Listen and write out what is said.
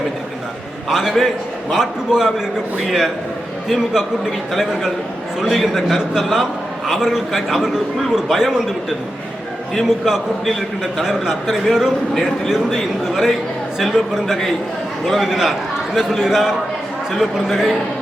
அமைத்திருக்கின்றார். ஆகவே மாற்று முகாமில் இருக்கக்கூடிய திமுக கூட்டணி தலைவர்கள் சொல்லுகின்ற கருத்தெல்லாம் அவர்களுக்குள் ஒரு பயம் வந்துவிட்டது. திமுக கூட்டணியில் இருக்கின்ற தலைவர்கள் அத்தனை பேரும் நேற்றிலிருந்து இன்று வரை செல்வ பெருந்தகை உணர்கிறார். என்ன சொல்லுகிறார் செல்வ பெருந்தகை?